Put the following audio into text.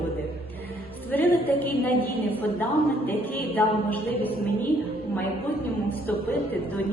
Створили такий надійний фундамент, який дав можливість мені в майбутньому вступити до.